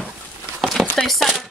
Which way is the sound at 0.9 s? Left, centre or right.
Centre.